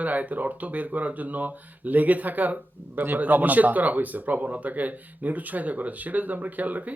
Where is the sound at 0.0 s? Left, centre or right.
Right.